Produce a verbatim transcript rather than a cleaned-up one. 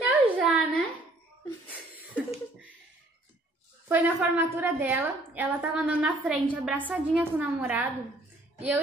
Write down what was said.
Eu já, né? Foi na formatura dela, ela tava andando na frente, abraçadinha com o namorado. E eu